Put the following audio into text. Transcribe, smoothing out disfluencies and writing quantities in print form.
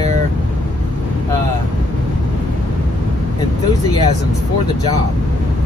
Enthusiasms for the job.